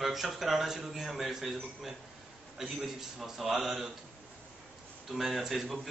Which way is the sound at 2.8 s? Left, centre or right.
Centre.